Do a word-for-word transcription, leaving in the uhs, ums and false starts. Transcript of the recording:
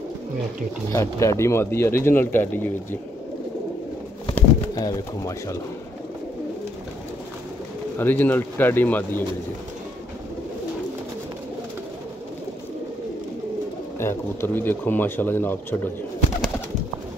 ایہہ ٹیڈی مادی ہے، اوریجنل ٹیڈی ہے ویر جی۔ ایہہ ویکھو ماشاءاللہ، اوریجنل ٹیڈی مادی ہے ویر جی۔ ایہہ کبوتر وی دیکھو ماشاءاللہ جناب۔ چھڈو جی۔